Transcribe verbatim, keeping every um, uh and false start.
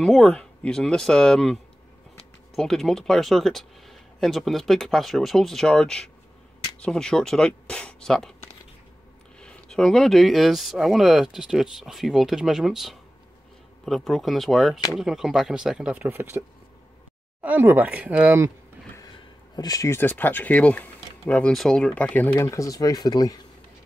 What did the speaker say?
More using this um, voltage multiplier circuit ends up in this big capacitor which holds the charge. Something shorts it out, pff, zap. So what I'm gonna do is I wanna just do a few voltage measurements, but I've broken this wire, so I'm just gonna come back in a second after I've fixed it. And we're back. Um, I just used this patch cable rather than solder it back in again because it's very fiddly.